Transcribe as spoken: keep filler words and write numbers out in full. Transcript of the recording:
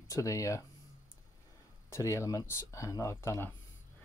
To the uh, to the elements, and I've done a